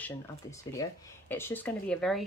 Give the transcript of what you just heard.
Of this video. It's just going to be a very